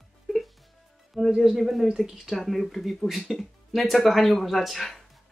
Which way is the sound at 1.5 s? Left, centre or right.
Centre.